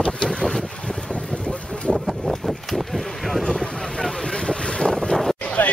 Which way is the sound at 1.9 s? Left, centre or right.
Centre.